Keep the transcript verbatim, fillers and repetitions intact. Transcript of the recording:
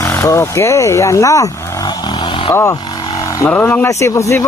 Okay, yan na. Oh, marunong na si Boss.